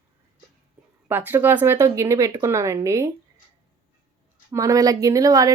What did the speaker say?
పచ్చడి కోసం అయితే ఒక గిన్నె పెట్టుకున్నానండి. మనం ఇలా గిన్నెలు వాడే.